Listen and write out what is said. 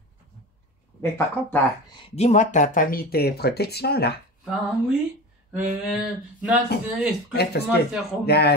Mais par contre, dis-moi, t'as pas mis tes protections là? Ben oui. Non, excuse-moi, parce que c'est.